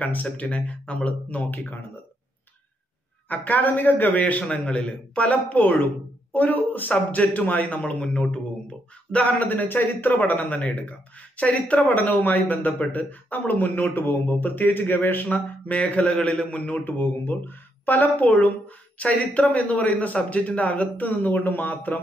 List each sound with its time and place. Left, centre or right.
0.0 s speech: left
1.4 s speech: left
3.3 s speech: left; by 8.4 s centre
9.1 s speech: left
16.8 s speech: left